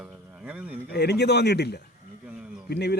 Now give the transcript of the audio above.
അങ്ങനെയൊന്നും എനിക്ക് എനിക്ക് തോന്നിയിട്ടില്ല. എനിക്കങ്ങനെ പിന്നെ ഇവർ.